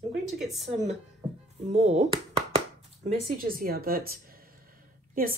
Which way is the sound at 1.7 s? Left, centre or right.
Right.